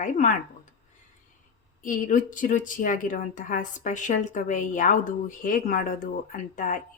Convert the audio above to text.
ಮಾಡ್ಬೋದು. ಈ ರುಚಿ ರುಚಿಯಾಗಿರುವಂತಹ ಸ್ಪೆಷಲ್ ತವೆ ಯಾವುದು, ಹೇಗೆ ಮಾಡೋದು ಅಂತ.